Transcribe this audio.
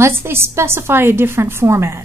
Unless they specify a different format.